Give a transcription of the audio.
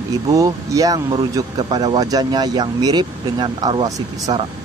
Ibu yang merujuk kepada wajahnya yang mirip dengan arwah Siti Sarah.